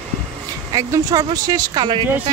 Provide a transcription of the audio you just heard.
একদম সর্বশেষ কালার এটা।